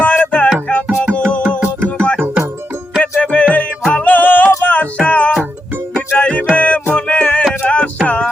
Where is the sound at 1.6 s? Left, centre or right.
Right.